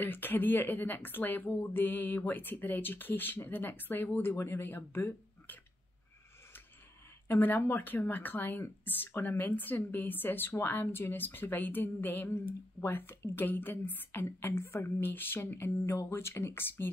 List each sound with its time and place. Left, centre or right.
0.0 s speech: left
4.4 s speech: left
7.2 s speech: left
12.8 s a sound: left